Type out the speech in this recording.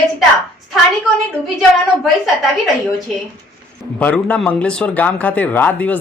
જતા સ્થાનિકોને ડૂબી જવાનો ભય સતાવી રહ્યો છે. ભરૂચના મંગલેશ્વર ગામ ખાતે રાત દિવસ.